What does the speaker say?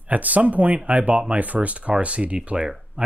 At some point, I bought my first car CD player. I